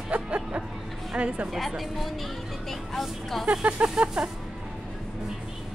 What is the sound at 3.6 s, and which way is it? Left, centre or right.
Speech, right.